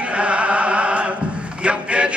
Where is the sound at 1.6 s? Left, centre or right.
Right.